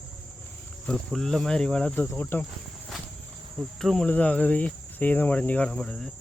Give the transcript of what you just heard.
ஒரு புல்ல மாதிரி வளர்த்த தோட்டம் முற்று முழுதாகவே சேதமடைஞ்சு காணப்படுது.